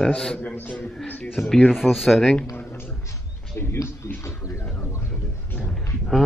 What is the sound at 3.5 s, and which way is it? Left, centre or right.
Speech, left.